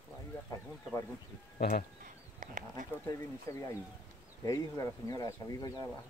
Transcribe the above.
Iba para junto, para algún sitio. Ajá. Ajá, entonces vino y se había ido. Que hijo de la señora esa vive allá abajo.